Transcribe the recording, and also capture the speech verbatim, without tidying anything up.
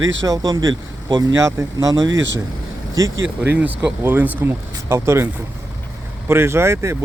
Старіший автомобіль поміняти на новіший. Тільки в Рівненсько-Волинському авторинку. Приїжджайте.